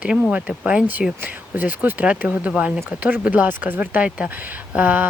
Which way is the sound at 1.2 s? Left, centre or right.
Right.